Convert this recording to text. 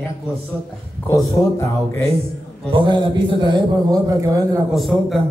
Era Cosota. Cosota, ok. Póngale la pista otra vez, por favor, para que vayan de la Cosota.